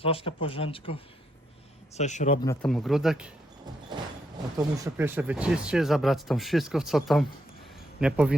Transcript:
Troszkę porządku. Coś robię na ten ogródek. No to muszę pierwsze wyczyścić, zabrać tam wszystko, co tam nie powinno.